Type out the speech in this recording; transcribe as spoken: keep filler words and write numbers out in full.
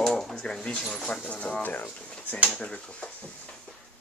Oh, es grandísimo el cuarto de lavabo. Bastante amplio. Sí, no te preocupes.